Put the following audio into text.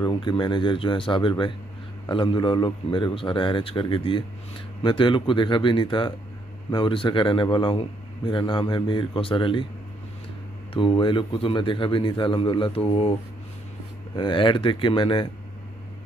उनके मैनेजर जो हैं साबिर भाई, अल्हम्दुलिल्लाह लोग मेरे को सारे अरेंज करके दिए। मैं तो ये लोग को देखा भी नहीं था। मैं उड़ीसा का रहने वाला हूँ, मेरा नाम है मीर कौसर अली। तो वही लोग को तो मैं देखा भी नहीं था अल्हम्दुलिल्लाह। तो वो ऐड देख के मैंने।